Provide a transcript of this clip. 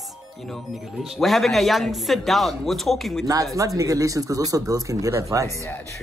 You know, we're having a young sit down. We're talking with you guys Nah, it's not nigga-lations because also girls can get advice. Yeah, true.